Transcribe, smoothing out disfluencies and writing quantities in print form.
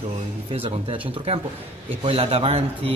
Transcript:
In difesa con te a centrocampo e poi là davanti.